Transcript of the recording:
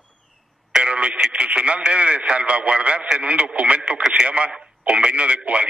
Pero lo institucional debe de salvaguardarse en un documento que se llama Convenio de Coalición.